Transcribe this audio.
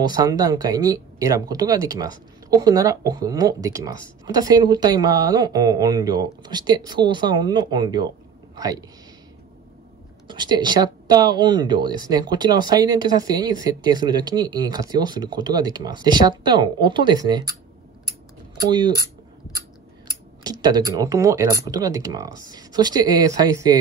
3段階に選ぶことができます。オフならオフもできます。また、セルフタイマーの音量、そして操作音の音量。はい。そして、シャッター音量ですね。こちらをサイレント撮影に設定するときに活用することができます。で、シャッター音、音ですね。こういう切った時の音も選ぶことができます。そして、再生。